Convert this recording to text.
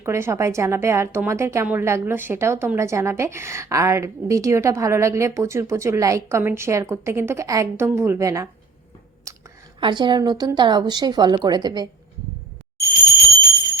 করে সবাই জানাবে, আর তোমাদের কেমন লাগলো সেটাও তোমরা জানাবে। আর ভিডিওটা ভালো লাগলে প্রচুর প্রচুর like, comment, share করতে কিন্তু একদম ভুলবে না। আর যারা নতুন তারা অবশ্যই ফলো করে দেবে।